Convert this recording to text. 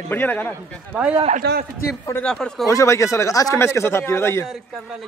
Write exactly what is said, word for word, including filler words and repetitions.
बढ़िया लगा ना? भाई यार हटाओ फोटोग्राफर्स को। ओशो भाई कैसा लगा आज का मैच, कैसा था आपकी बताइए?